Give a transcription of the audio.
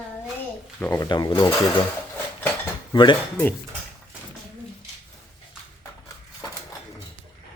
നോക്കട്ടെ, നമുക്ക് നോക്കി നോക്കാം. ഇവിടെ.